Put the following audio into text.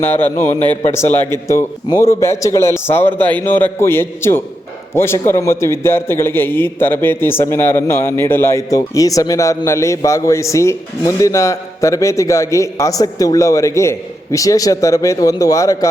ಅನ್ನು ಏರ್ಪಡಿಸಲಾಗಿತ್ತು. ಮೂರು ಬ್ಯಾಚ್ಗಳಲ್ಲಿ 1500ಕ್ಕೂ ಹೆಚ್ಚು ಪೋಷಕರು ಮತ್ತು ವಿದ್ಯಾರ್ಥಿಗಳಿಗೆ ಈ ತರಬೇತಿ ಸೆಮಿನಾರನ್ನು ನೀಡಲಾಯಿತು. ಈ ಸೆಮಿನಾರ್ನಲ್ಲಿ ಭಾಗವಹಿಸಿ ಮುಂದಿನ ತರಬೇತಿಗಾಗಿ ಆಸಕ್ತಿ ಉಳ್ಳವರಿಗೆ ವಿಶೇಷ ತರಬೇತಿ ಒಂದು ವಾರ.